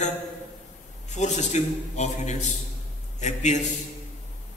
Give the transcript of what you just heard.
Four system of units: FPS,